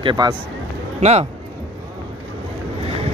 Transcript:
के पास ना।